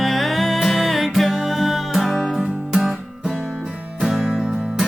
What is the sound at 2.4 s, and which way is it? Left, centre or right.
Music, centre.